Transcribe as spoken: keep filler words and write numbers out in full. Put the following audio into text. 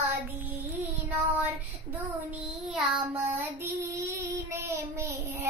दीन और दुनिया मदीने में है।